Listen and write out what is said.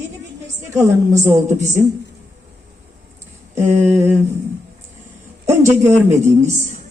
Yeni bir meslek alanımız oldu bizim. Önce görmediğimiz,